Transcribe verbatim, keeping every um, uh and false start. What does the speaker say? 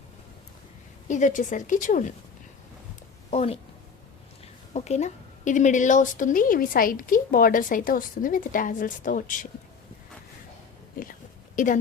ఇది వచ్చేసరికి చూడండి ఓని, ఓకేనా? ఇది మిడిల్లో వస్తుంది. ఇవి సైడ్కి బార్డర్స్ అయితే వస్తుంది, విత్ టాజిల్స్తో వచ్చింది ఇలా. ఇదంతా.